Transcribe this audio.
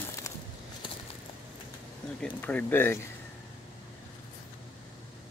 They're getting pretty big.